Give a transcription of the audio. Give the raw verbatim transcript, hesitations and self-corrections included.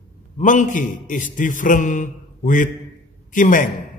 Monkey is different with Kimeng.